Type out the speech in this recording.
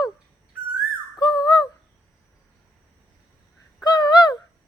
കൂ.